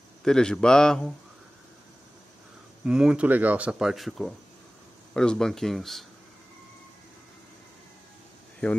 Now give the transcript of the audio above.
Telhas de barro. Muito legal essa parte ficou. Olha os banquinhos.